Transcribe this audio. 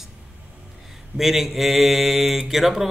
Miren, quiero aprovechar.